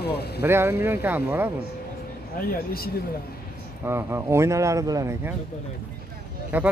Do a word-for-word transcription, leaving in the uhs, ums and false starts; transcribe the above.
Bir yarim million kam bor a buni. Tayyor eshigi bilan. Ha, ha, oynalari bilan ekan.